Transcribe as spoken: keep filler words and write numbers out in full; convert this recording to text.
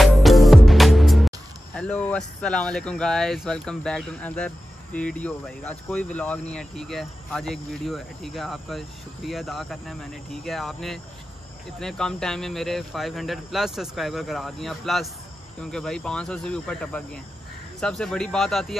Hello अस्सलाम वालेकुम guys, welcome back to another video। भाई आज कोई व्लॉग नहीं है, ठीक है, आज एक वीडियो है, ठीक है। आपका शुक्रिया अदा करना है मैंने, ठीक है। आपने इतने कम टाइम में मेरे पाँच सौ प्लस सब्सक्राइबर करा दिया, प्लस, क्योंकि भाई पाँच सौ से भी ऊपर टपक गए हैं। सबसे बड़ी बात आती है।